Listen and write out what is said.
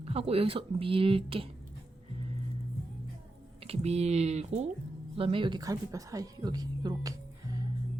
하고 여기서 밀게 이렇게 밀고, 그다음에 여기 갈비뼈 사이 여기 이렇게.